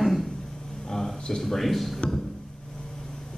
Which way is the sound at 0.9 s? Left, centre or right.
Centre.